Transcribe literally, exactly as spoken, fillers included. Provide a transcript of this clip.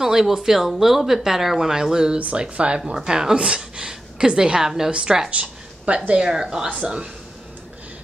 Definitely will feel a little bit better when I lose like five more pounds because they have no stretch, but they are awesome.